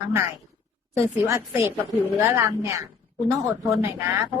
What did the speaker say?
ข้างใน ส่วนสิวอักเสบกับผิวเรื้อรังเนี่ย คุณต้องอดทนหน่อยนะเพราะ